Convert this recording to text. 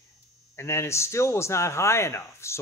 And then it still was not high enough. So